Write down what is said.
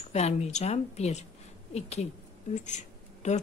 Vermeyeceğim. 1, 2, 3, 4.